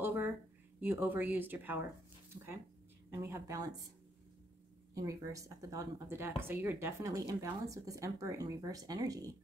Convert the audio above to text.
Over, you overused your power, okay? And we have balance in reverse at the bottom of the deck. So you're definitely in balance with this Emperor in reverse energy.